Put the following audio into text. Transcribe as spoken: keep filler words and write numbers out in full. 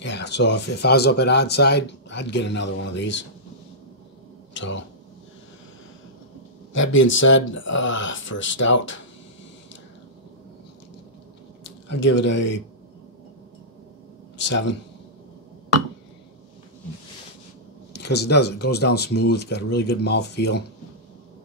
Yeah, so if, if I was up at Oddside, I'd get another one of these. So, that being said, uh, for a stout, I'll give it a seven. Because it does, it goes down smooth, got a really good mouthfeel.